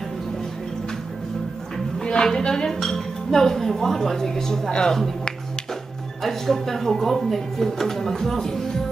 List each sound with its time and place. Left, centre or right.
2.0 s a sound: centre
2.2 s speech: centre
6.2 s speech: centre